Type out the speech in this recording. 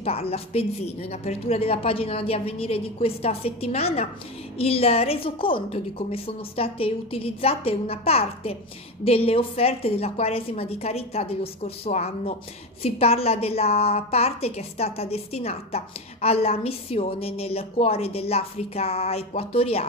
Parla Spezzino. In apertura della pagina di Avvenire di questa settimana, il resoconto di come sono state utilizzate una parte delle offerte della Quaresima di Carità dello scorso anno. Si parla della parte che è stata destinata alla missione nel cuore dell'Africa equatoriale.